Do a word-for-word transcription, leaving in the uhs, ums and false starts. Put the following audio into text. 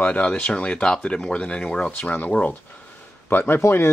But uh, they certainly adopted it more than anywhere else around the world. But my point is,